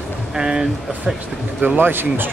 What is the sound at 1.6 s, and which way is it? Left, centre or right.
Speech, right.